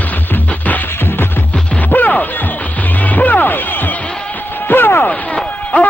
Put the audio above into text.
Pull up! Pull up! Pull up!